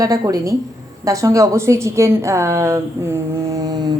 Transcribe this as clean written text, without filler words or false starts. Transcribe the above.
করে নিই। তার সঙ্গে অবশ্যই চিকেন।